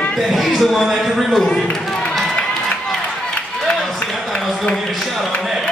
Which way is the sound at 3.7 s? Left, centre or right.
Centre.